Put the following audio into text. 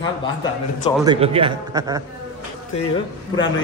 थाल भात हालेर चल्दिएको क्या। त्यही हो पुरानो।